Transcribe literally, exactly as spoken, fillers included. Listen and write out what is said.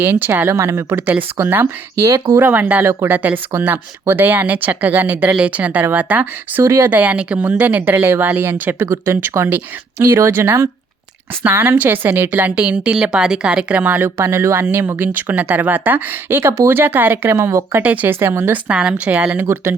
ఏం చేయాలో మనం ఇప్పుడు తెలుసుకుందాం. ఏ కూర వండాలో కూడా తెలుసుకుందాం. ఉదయాన్నే చక్కగా నిద్ర లేచిన తర్వాత సూర్యోదయానికి ముందే నిద్ర లేవాలి అని చెప్పి గుర్తుంచుకోండి. ఈ రోజున స్నానం చేసే నీటిలో అంటే ఇంటిల్లపాది కార్యక్రమాలు పనులు అన్నీ ముగించుకున్న తర్వాత ఇక పూజా కార్యక్రమం ఒక్కటే చేసే ముందు స్నానం చేయాలని గుర్తుంచుకోండి.